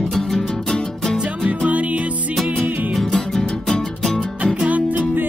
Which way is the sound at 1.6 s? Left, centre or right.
Right.